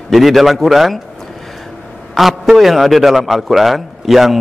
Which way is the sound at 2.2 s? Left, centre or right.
Centre.